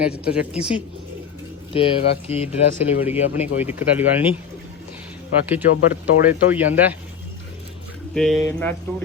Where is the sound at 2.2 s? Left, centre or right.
Left.